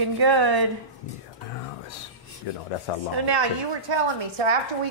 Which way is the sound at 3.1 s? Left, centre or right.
Right.